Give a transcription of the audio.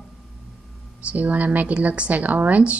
So you want to make it look like orange.